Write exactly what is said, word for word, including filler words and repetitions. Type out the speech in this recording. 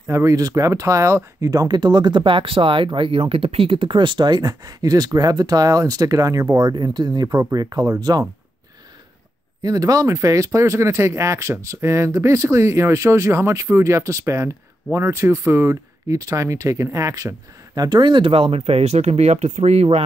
You just grab a tile. You don't get to look at the back side, right? You don't get to peek at the Crystite. You just grab the tile and stick it on your board into, in the appropriate colored zone. In the development phase, players are gonna take actions. And the, basically, you know, it shows you how much food you have to spend, one or two food each time you take an action. Now, during the development phase, there can be up to three rounds.